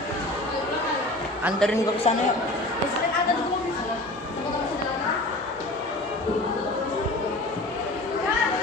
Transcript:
Anterin gua ke sana yuk.